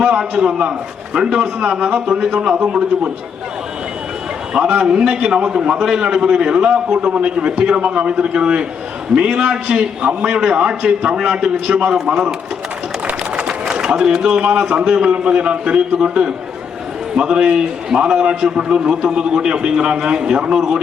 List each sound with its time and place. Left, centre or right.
0.0 s a man's voice: centre
4.5 s a man's voice: right
13.3 s a man's voice: centre